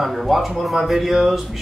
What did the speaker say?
You're watching one of my videos, be